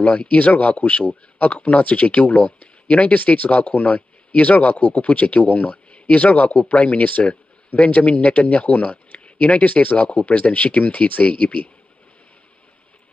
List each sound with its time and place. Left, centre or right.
0.2 s speech: left
5.9 s speech: left